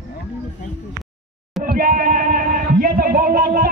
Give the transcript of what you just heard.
ये तो।